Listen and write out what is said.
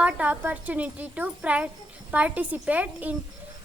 Got opportunity to participate in.